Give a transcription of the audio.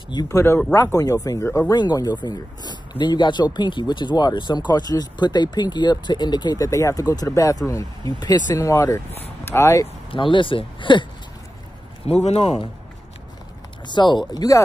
You put a rock on your finger, a ring on your finger. Then you got your pinky, which is water. Some cultures put their pinky up to indicate that they have to go to the bathroom. You piss in water. All right? Now listen. Moving on. So you got